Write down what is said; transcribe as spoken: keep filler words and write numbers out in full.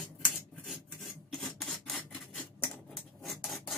(no speech)